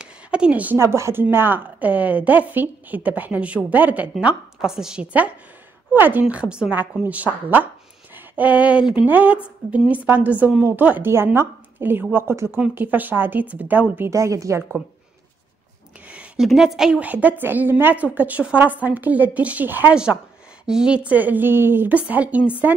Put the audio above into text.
غادي نعجنها بواحد الماء دافي، حيت دابا حنا الجو بارد عندنا فصل الشتاء، وغادي نخبزو معكم ان شاء الله. البنات بالنسبة ندوزو للموضوع ديالنا اللي هو قلت لكم كيفاش غادي تبداو البداية ديالكم. البنات اي وحده تعلمات وكتشوف راسها يمكن لها دير شي حاجة اللي يلبسها الإنسان.